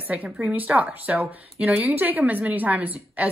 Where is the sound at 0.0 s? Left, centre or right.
Right.